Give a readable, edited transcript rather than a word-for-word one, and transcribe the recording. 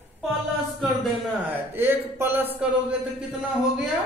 Plus कर देना है। एक प्लस करोगे तो कितना हो गया?